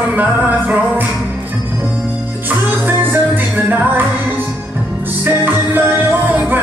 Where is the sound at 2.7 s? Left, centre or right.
Right.